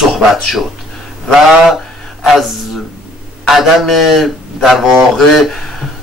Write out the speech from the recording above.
صحبت شد و از عدم در واقع.